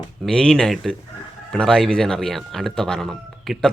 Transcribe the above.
മെയിനായിട്ട് പിണറായി വിജയൻ അറിയാം അടുത്ത ഭരണം.